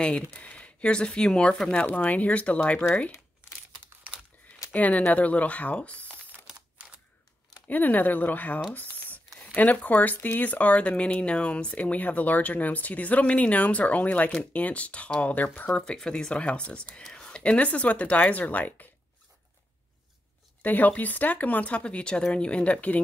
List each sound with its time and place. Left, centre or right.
0.0 s speech: centre
4.7 s speech: left
7.6 s speech: left
8.7 s a sound: left
9.4 s speech: left
20.6 s speech: left